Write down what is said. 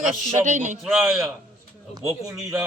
Kashyap গোত্রায় বকুলিরা।